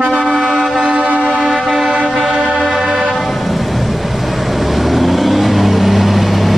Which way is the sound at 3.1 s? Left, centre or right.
Centre.